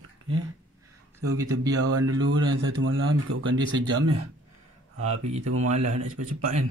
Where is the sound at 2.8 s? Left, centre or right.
Right.